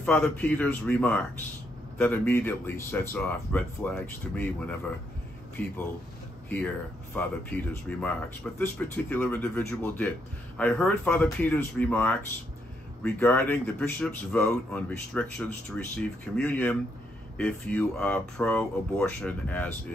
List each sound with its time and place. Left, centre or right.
0.0 s speech: centre
7.2 s a man's voice: centre